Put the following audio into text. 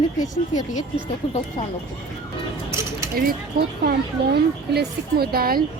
Peşin fiyatı 79,99. Evet, kot pantolon klasik model.